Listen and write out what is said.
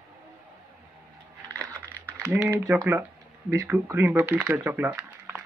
Ni coklat, biskut krim berperisa coklat.